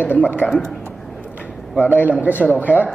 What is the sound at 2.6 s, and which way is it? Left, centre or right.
Speech, right.